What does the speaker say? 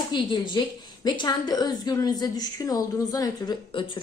Çok iyi gelecek ve kendi özgürlüğünüze düşkün olduğunuzdan ötürü.